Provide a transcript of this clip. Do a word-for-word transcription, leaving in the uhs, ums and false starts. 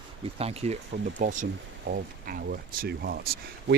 We thank you from the bottom of our two hearts. We